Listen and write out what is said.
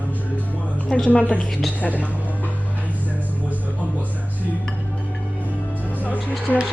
Także mam takich cztery. No, oczywiście.